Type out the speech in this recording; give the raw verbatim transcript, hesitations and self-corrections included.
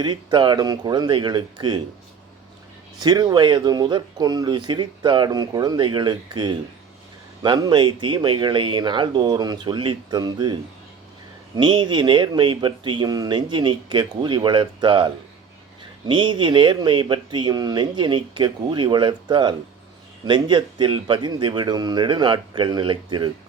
சிரித்தாடும் குழந்தைகளுக்கு, சிறுவயது முதற்கொண்டு சிரித்தாடும் குழந்தைகளுக்கு நன்மை தீமைகளை நாள்தோறும் சொல்லித்தந்து நீதி நேர்மை பற்றியும் நெஞ்சினிக்க கூறி வளர்த்தால், நீதி நேர்மை பற்றியும் நெஞ்சினிக்க கூறி வளர்த்தால் நெஞ்சத்தில் பதிந்துவிடும், நெடுநாட்கள் நிலைத்திருக்கும்.